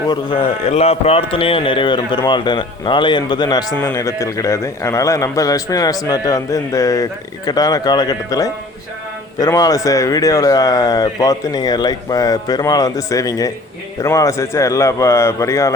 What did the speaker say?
ஒரு எல்லா பிரார்த்தனையும் நிறைவேறும் பெருமாள்கிட்ட. நாளை என்பது நரசிம்மன் இடத்தில் கிடையாது. அதனால் நம்ம லட்சுமி நரசிம்மர்கிட்ட வந்து இந்த இக்கட்டான காலகட்டத்தில் பெருமாளை வீடியோவில் பார்த்து நீங்கள் லைக் பெருமாளை வந்து சேவிங்க. பெருமாளை சேவிச்சா எல்லா பரிகாரம்.